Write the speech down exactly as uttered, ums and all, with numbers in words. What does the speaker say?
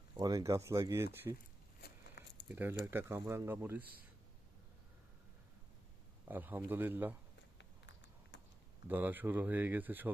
অনেক গাছ লাগিয়েছি। এটা হলো একটা কামরাঙ্গা মরিচ, আলহামদুলিল্লাহ ধরা শুরু হয়ে গেছে সব।